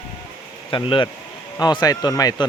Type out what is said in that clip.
ชั้นเลิศ เฮาใส่ต้นไม้ต้น